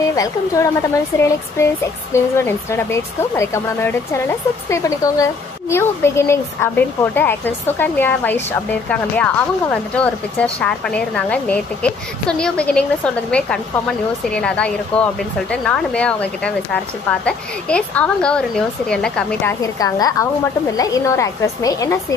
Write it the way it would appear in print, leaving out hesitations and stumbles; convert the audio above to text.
Welcome to நம்ம Tamil serial express. Exclusive and instant அப்டேட்ஸ்க்கு மறக்காம நம்ம யூடியூப் சேனலை சப்ஸ்கிரைப் பண்ணிக்கோங்க. நியூ பிகினிங்ஸ் அப்படின்னு போட்டு ஆக்ட்ரஸ் சுகன்யா வைஷ் அப்படி இருக்காங்க இல்லையா, அவங்க வந்துட்டு ஒரு பிக்சர் ஷேர் பண்ணியிருந்தாங்க நேற்றுக்கு. ஸோ நியூ பிகினிங்னு சொன்னதுமே கன்ஃபார்மாக நியூ சீரியலாக தான் இருக்கும் அப்படின்னு சொல்லிட்டு நானுமே அவங்க கிட்ட விசாரிச்சு பார்த்தேன். எஸ், அவங்க ஒரு நியூ சீரியலில் கமிட் ஆகியிருக்காங்க. அவங்க மட்டும் இல்லை, இன்னொரு ஆக்ட்ரஸ்மே என்ன